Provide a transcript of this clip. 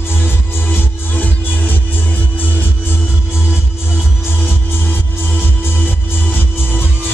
(no speech)